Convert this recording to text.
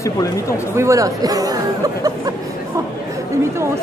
C'est pour la mi-temps, ça. Oui, voilà. Les mi-temps.